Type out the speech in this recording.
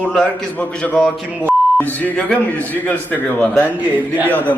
Herkes bakacak hakim bu. Yüzüğü görüyor musun? Yüzüğü gösteriyor bana. Ben diyor evli bir adam.